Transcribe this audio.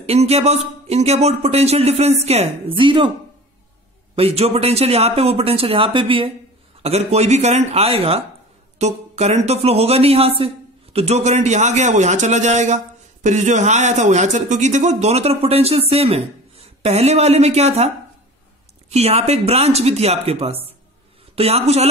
इनके about potential difference क्या है? जीरो। भाई जो पोटेंशियल यहां पे वो पोटेंशियल यहां पे भी है। अगर कोई भी करंट आएगा तो करंट तो फ्लो होगा नहीं यहां से, तो जो करंट यहां गया वो यहां चला जाएगा, फिर जो यहां आया था वो यहां चला, क्योंकि देखो दोनों तरफ पोटेंशियल सेम है। पहले वाले में क्या था कि यहां पे एक ब्रांच भी थी आपके पास, तो यहां कुछ अलग।